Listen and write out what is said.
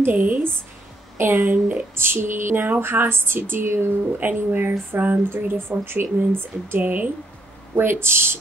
Days, and she now has to do anywhere from 3 to 4 treatments a day, which